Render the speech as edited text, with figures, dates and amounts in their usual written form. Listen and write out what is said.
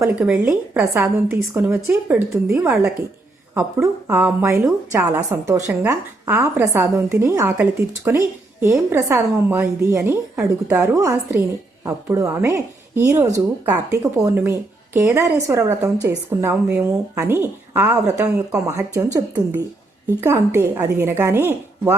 లోపలికి వెళ్ళి ప్రసాదం తీసుకుని వచ్చి పెడుతుంది వాళ్ళకి. అప్పుడు ఆ అమ్మాయిలు చాలా సంతోషంగా ఆ ప్రసాదం తిని ఆకలి తీర్చుకుని, ఏం ప్రసాదం అమ్మా ఇది అని అడుగుతారు ఆ స్త్రీని. అప్పుడు ఆమె, ఈరోజు కార్తీక పౌర్ణమి, కేదారేశ్వర వ్రతం చేసుకున్నాం మేము అని ఆ వ్రతం యొక్క మహత్యం చెప్తుంది. ఇక అంతే, అది వినగానే.